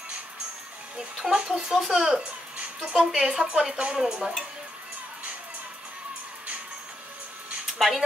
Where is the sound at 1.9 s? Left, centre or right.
Centre.